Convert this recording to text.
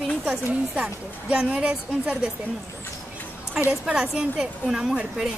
Infinito hace un instante, ya no eres un ser de este mundo. Eres para siempre una mujer perenne.